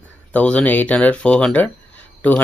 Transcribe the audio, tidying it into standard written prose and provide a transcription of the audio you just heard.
1800, 400, 200.